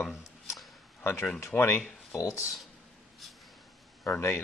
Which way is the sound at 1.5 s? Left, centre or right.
Left.